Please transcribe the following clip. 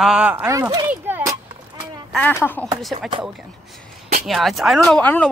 I don't know. I'm pretty good. Ow, I just hit my toe again. Yeah, I don't know.